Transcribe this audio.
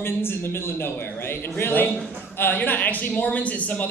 Mormons in the middle of nowhere, right? And really, you're not actually Mormons, it's some other